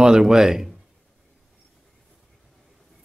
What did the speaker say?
Other way.